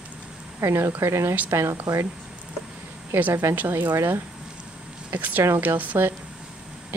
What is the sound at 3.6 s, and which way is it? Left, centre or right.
Speech, right.